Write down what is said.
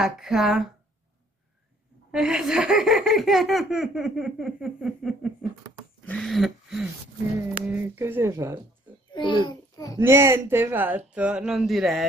Cacca. Cosa hai fatto? Niente. Niente hai fatto, non direi.